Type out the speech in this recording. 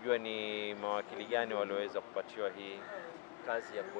Jua ni mawakili gani walioweza kupatiwa hii kazi ya.